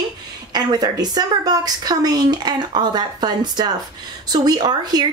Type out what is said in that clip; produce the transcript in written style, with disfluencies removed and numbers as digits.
And with our December box coming and all that fun stuff. So we are here.